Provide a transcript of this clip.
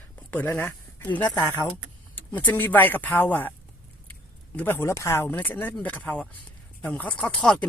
ผมเปิดแล้วนะให้ดูหน้าตาเขา มันจะมีใบกะเพราอ่ะ หรือใบโหระพามันน่าจะเป็นใบกะเพราอ่ะ แบบเขาทอดกัน